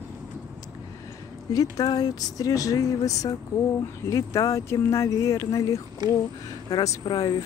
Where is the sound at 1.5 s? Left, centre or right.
Left.